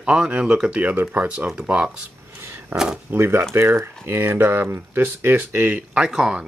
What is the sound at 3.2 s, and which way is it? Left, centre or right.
Speech, right.